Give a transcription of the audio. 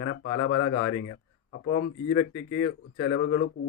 അങ്ങനെ പല പല കാര്യങ്ങൾ. അപ്പം ഈ വ്യക്തിക്ക് ചിലവുകൾ.